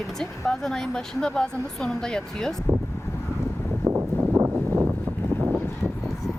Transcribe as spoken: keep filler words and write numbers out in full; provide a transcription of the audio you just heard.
Gelecek. Bazen ayın başında, bazen de sonunda yatıyor.